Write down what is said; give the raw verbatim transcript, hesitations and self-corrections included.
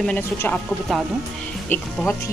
मैंने सोचा आपको बता दूं एक बहुत ही।